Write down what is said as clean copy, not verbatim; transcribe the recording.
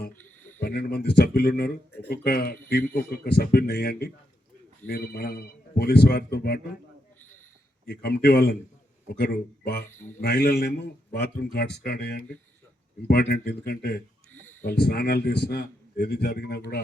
12 మంది సభ్యులు ఉన్నారు. ఒక్కొక్క టీంకు ఒక్కొక్క సభ్యుని వేయండి. మీరు మన పోలీస్ వారితో పాటు ఈ కమిటీ వాళ్ళని ఒకరు మహిళలనేమో బాత్రూమ్ గార్డ్స్ కాడ వేయండి, ఇంపార్టెంట్. ఎందుకంటే వాళ్ళు స్నానాలు చేసినా ఏది జరిగినా కూడా.